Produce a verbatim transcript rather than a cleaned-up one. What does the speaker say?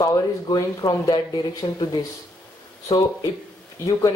Power is going from that direction to this. So if you connect